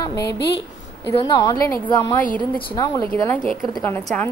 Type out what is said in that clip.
Maybe இது வந்து online எக்ஸாமாக இருந்துச்சுன்னா உங்களுக்கு இதெல்லாம் கேட்குறதுக்கான சான்ஸ்.